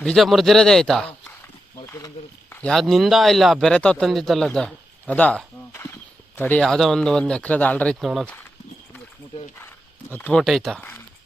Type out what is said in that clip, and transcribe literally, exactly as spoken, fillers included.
ಬೀಜ ಮುರಿದಿರೋದೇ ಆಯ್ತಾ? ಯಾವ್ದು ನಿಂದ ಇಲ್ಲ ಬೇರೆ ತಾವ್ ತಂದಿದ್ದಲ್ಲ ಅದ? ಅದಾ? ತಡಿ, ಯಾವುದೋ ಒಂದು ಒಂದು ಎಕರೆದ ಆರ್ಡ್ರ್ ಐತೆ ನೋಡೋಣ. ಹತ್ತು ಮೂಟೆ ಐತಾ?